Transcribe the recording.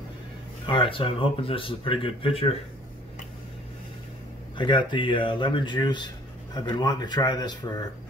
Alright, so I'm hoping this is a pretty good picture. I got the lemon juice. I've been wanting to try this for